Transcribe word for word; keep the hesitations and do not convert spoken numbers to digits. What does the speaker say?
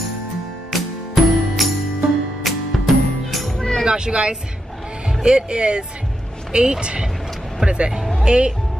Oh my gosh, you guys, it is eight, what is it? eight.